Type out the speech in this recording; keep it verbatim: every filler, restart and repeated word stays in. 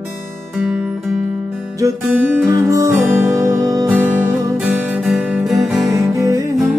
जो तुम न हो रहेंगे हम।